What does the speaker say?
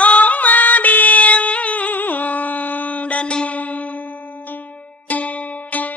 Biên đình.